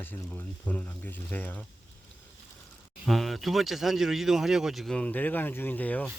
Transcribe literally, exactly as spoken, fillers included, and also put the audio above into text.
하시는 분 번호 남겨주세요. 어, 두 번째 산지로 이동하려고 지금 내려가는 중인데요.